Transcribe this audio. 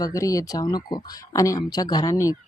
वगैरे येत जाऊ नको आणि आमच्या घराने.